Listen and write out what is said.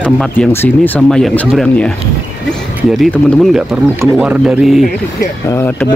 Tempat yang sini sama yang seberangnya. Jadi teman-teman nggak perlu keluar dari Tebet.